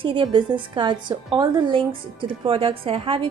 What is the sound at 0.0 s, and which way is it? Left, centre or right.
A woman's voice, centre.